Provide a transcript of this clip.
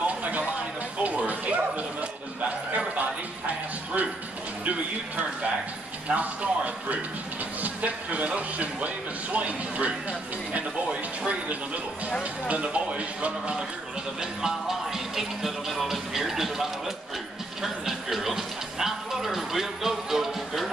Make a line of four, eight to the middle and back. Everybody pass through. Do a U-turn back. Now star through. Step to an ocean wave and swing through. And the boys trade in the middle. Then the boys run around the girl in the mid-mile line. Eight to the middle and here to the round the left through. Turn that girl. Now flutter wheel, go, go, girl.